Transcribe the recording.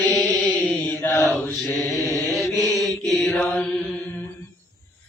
দাও সে বিকিরণ।